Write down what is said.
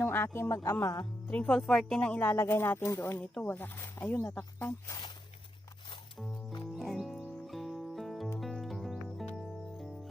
Ng aking mag-ama, 3/14 ang ilalagay natin doon. Ito wala. Ayun, natakpan. Ayan.